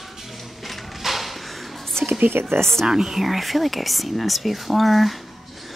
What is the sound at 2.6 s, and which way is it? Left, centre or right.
Speech, centre.